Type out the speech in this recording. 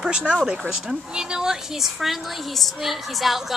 Personality, Kristen? You know what? He's friendly, he's sweet, he's outgoing.